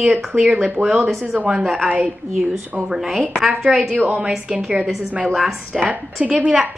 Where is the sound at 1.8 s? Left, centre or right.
Right.